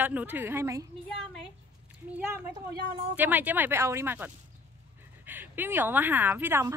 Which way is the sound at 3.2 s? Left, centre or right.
Centre.